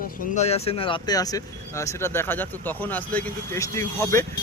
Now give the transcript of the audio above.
সন্ধ্যায় আসে না রাতে আসে, সেটা দেখা যাক। তো তখন আসলে কিন্তু টেস্টিং হবে।